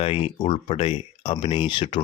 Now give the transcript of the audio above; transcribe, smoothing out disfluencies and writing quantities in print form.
ഉൾപ്പെടെ അഭിനയിച്ചിട്ടുണ്ട്.